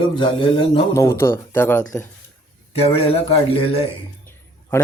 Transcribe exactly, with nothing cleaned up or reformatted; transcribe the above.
झालेलं नव्हतं. नव्हतं त्या काळातले. त्यावेळेला काढलेलं आहे. आणि.